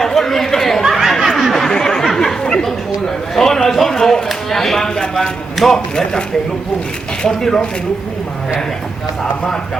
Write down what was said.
ว่าลุงจะโชว์ ต้องโชว์หน่อยไหม โชว์หน่อยโชว์หน่อยอยากฟังอยากฟัง นอกเหนือจากเพลงลูกทุ่ง คนที่ร้องเพลงลูกทุ่งมาแล้วเนี่ยสามารถจะ